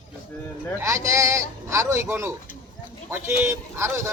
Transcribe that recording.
તે હારું ગોનું. પછી હારું.